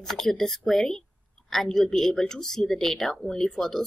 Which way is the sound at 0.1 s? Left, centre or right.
Centre.